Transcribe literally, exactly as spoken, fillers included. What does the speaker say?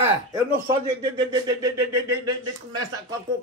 Eu não sou de... de, de, de, de, de, de, de, de, de começar com, com,